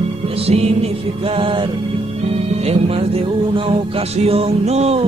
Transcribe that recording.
De significar en más de una ocasión no.